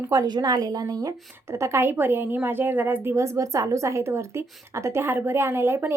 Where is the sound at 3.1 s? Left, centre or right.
Right.